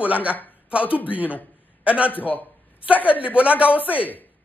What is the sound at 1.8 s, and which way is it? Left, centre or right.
Speech, right.